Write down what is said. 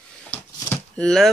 Love.